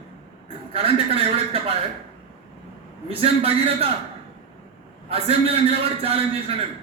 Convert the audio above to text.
Current ఎక్కడ ఎవడెత్తపాయే? Machine Bhagiratha అసెంబ్లీలో నిలబడి ఛాలెంజ్ చేసిన నేను.